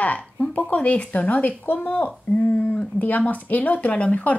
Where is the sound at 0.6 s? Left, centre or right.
Left.